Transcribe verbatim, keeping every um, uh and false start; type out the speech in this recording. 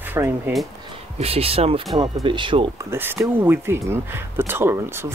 Frame here, you see some have come up a bit short, but they're still within the tolerance of